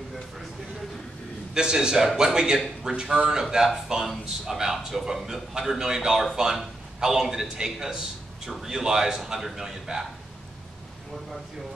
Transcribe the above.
The first digit? This is when we get return of that fund's amount. So if a $100 million fund, how long did it take us to realize 100 million back? What about your